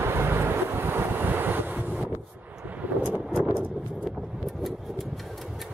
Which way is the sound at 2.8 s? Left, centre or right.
Right.